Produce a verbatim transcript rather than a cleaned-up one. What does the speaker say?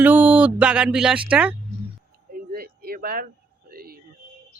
হলুদ বাগান বিলাসটা। এই যে এবার এই।